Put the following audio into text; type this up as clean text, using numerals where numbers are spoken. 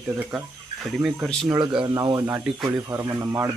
ಅದಕ್ಕೆ ಕಡಿಮೆ ಖರ್ಚಿನೊಳಗೆ ನಾವು ನಾಟಿ ಕೋಳಿ ಫಾರ್ಮನ್ನು.